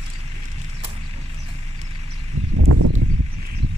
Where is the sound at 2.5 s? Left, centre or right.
Right.